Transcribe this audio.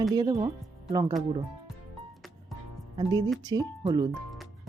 দিয়ে দেবো লঙ্কা গুঁড়ো আর দিয়ে দিচ্ছি হলুদ।